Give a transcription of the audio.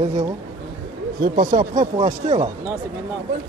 0. Je vais passer après pour acheter là. Non, c'est maintenant.